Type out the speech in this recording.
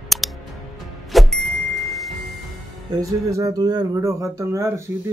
इसी के साथ हुई यार वीडियो खत्म यार। सीधी।